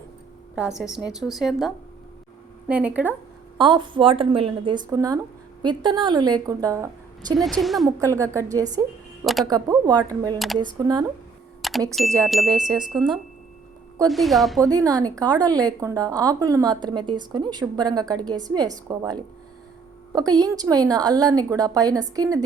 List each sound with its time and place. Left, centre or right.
0.5 s a woman's voice: centre
3.6 s a woman's voice: centre
7.3 s a woman's voice: centre
7.9 s a woman's voice: centre
9.2 s speech: centre
9.5 s a woman's voice: centre
10.3 s a woman's voice: centre
10.6 s a woman's voice: centre
11.6 s a sound: centre
12.2 s a woman's voice: centre
14.1 s a woman's voice: centre
14.6 s a woman's voice: centre